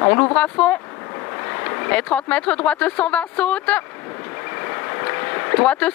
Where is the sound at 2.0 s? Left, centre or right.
Left.